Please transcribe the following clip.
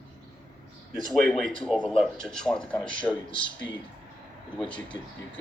It's way, way too over leveraged. I just wanted to kind of show you the speed with which you could.